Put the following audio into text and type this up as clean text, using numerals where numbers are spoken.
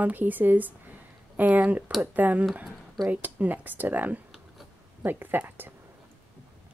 Pieces and put them right next to them, like that.